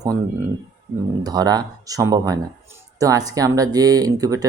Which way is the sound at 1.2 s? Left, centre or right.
Centre.